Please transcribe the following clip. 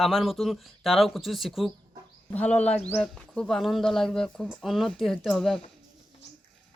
আমার মতন তারাও কিছু শিখুক। ভালো লাগবে, খুব আনন্দ লাগবে, খুব উন্নতি হতে হবে।